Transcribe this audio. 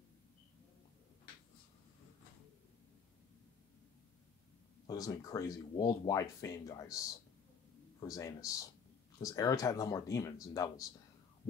Look, this is crazy. Worldwide fame, guys, for Zanis. Because Aerotat no more demons and devils.